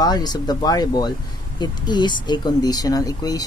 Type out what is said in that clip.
Values of the variable, it is a conditional equation.